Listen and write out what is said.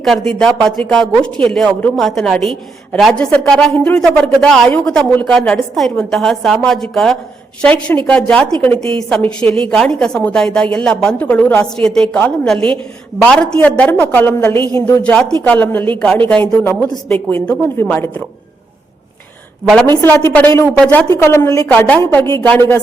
ಕರೆದಿದ್ದ ಪತ್ರಿಕಾಗೋಷ್ಠಿಯಲ್ಲಿ ಅವರು ಮಾತನಾಡಿ, ರಾಜ್ಯ ಸರ್ಕಾರ ಹಿಂದುಳಿದ ವರ್ಗದ ಆಯೋಗದ ಮೂಲಕ ನಡೆಸ್ತಾ ಇರುವಂತಹ ಸಾಮಾಜಿಕ ಶೈಕ್ಷಣಿಕ ಜಾತಿ ಗಣತಿ ಸಮೀಕ್ಷೆಯಲ್ಲಿ ಗಾಣಿಗ ಸಮುದಾಯದ ಎಲ್ಲ ಬಂಧುಗಳು ರಾಷ್ಟ್ರೀಯತೆ ಕಾಲಂನಲ್ಲಿ ಭಾರತೀಯ ಧರ್ಮ ಕಾಲಂನಲ್ಲಿ ಹಿಂದೂ ಜಾತಿ ಕಾಲಂನಲ್ಲಿ ಗಾಣಿಗ ಎಂದು ನಮೂದಿಸಬೇಕು ಎಂದು ಮನವಿ ಮಾಡಿದರು. ಒಳ ಮೀಸಲಾತಿ ಪಡೆಯಲು ಉಪಜಾತಿ ಕಾಲಂನಲ್ಲಿ ಕಡ್ಡಾಯವಾಗಿ ಗಾಣಿಗ.